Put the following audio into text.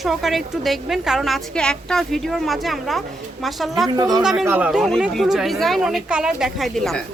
সহকারে একটু দেখবেন, কারণ আজকে একটা ভিডিওর মাঝে আমরা মাশাআল্লাহ কম দামের মধ্যে অনেকগুলো ডিজাইন, অনেক কালার দেখাই দিলাম।